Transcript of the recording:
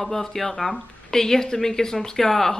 Har behövt göra. Det är jättemycket som ska